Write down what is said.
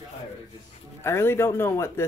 I really don't know what this